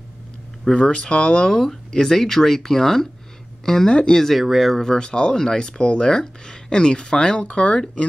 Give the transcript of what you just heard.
Reverse Holo is a Drapion, and that is a rare reverse holo. Nice pull there. And the final card in